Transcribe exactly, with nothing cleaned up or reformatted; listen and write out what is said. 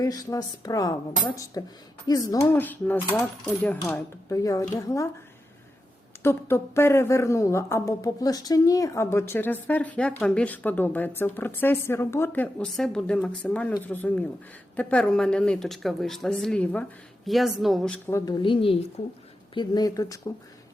Вийшла справа, бачите? І знову ж назад одягаю. Тобто я одягла, тобто перевернула або по площині, або через верх, як вам більш подобається. У процесі роботи усе буде максимально зрозуміло. Тепер у мене ниточка вийшла зліва, я знову ж кладу лінійку під ниточку.